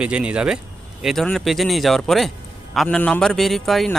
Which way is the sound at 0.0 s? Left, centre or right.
Centre.